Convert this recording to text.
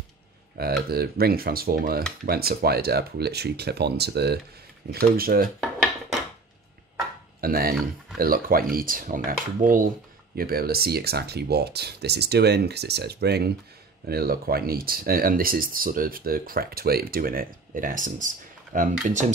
The ring transformer, once I've wired it up, will literally clip onto the enclosure, and then it'll look quite neat on the actual wall. You'll be able to see exactly what this is doing because it says ring, and it'll look quite neat. And this is sort of the correct way of doing it in essence. In terms